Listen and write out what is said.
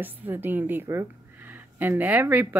This is the D&D group. And everybody.